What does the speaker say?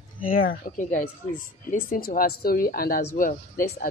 Yeah. Okay, guys, please listen to her story and as well, let's.